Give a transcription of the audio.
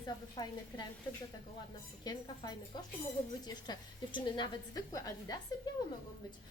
Fajny kremczyk, do tego ładna sukienka, fajny kostium. Mogą być jeszcze, dziewczyny, nawet zwykłe adidasy białe mogą być.